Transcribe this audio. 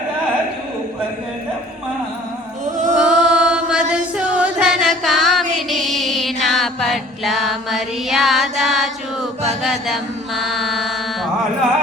చూపగదమ్మా. ఓ మధుసూదన కామిని, నా పట్ల మర్యాద చూపగదమ్మా. పాల.